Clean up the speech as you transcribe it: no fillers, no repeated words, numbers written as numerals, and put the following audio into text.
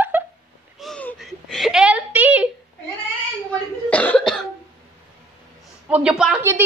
LT! Ayan, ayan, ayan. Bumalik na siya sa Huwag niyo pa.